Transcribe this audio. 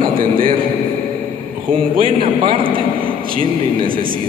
Atender jun buena parte chin ri necesidad.